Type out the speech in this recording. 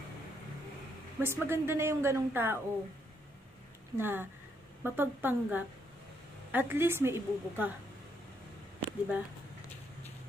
Mas maganda na yung ganong tao na mapagpanggap, at least may ibubuka. 'Di ba?